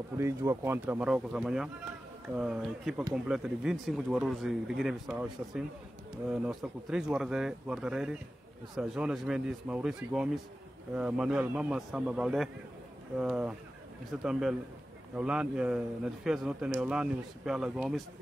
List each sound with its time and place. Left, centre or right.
0.2 s speech: centre